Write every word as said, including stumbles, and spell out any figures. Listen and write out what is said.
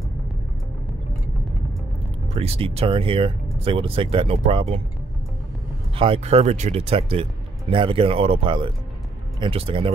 Pretty steep turn here. It's able to take that no problem. High curvature detected. Navigate on autopilot. Interesting. I never